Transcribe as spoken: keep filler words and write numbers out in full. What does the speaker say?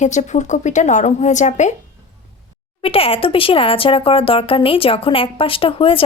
ক্ষেত্রে ফুলকপিটা নরম হয়ে যাবে। ফুলকপিটা এত বেশি নাড়াচাড়া করার দরকার নেই, যখন এক পাশটা হয়ে যাবে।